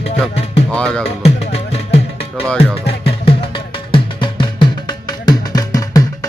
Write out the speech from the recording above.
चल आ गया, चलो चल आ गया तो।